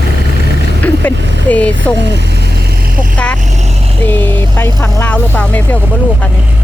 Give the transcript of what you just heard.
เป็นส่ง พวกก๊าซ ไปฝั่งลาวหรือเปล่าแม่เพียวก็บ่รู้ค่ะนี่